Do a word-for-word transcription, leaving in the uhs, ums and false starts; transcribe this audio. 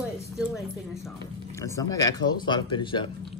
It still ain't finished on. And somebody got coleslaw to finish up.